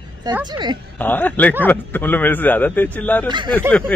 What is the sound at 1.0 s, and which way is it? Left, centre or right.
A man's voice, centre.